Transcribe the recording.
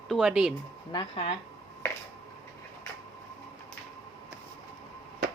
ตัวเด่นนะคะ